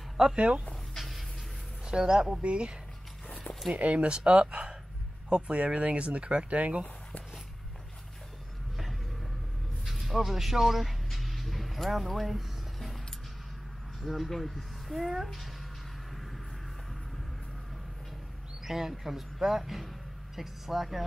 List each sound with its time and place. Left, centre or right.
0.2 s speech: centre
0.9 s music: centre
1.9 s speech: centre
2.4 s speech: right
3.7 s speech: right
9.8 s dog: centre
14.0 s speech: centre
18.7 s speech: centre